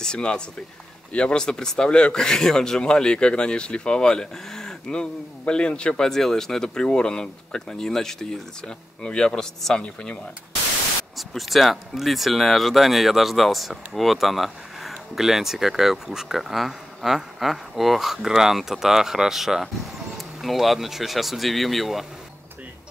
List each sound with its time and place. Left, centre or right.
0.0 s speech: centre
11.1 s speech: centre